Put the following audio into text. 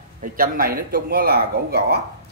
Thì tranh này nói chung là gỗ gõ.